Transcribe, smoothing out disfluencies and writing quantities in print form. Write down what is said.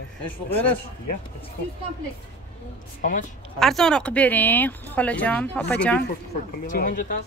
Nechi pul qo'yasiz? Yeah, it's cool. How much? Arzonroq qilib bering, xolajon, opajon. For Camila. 200,000?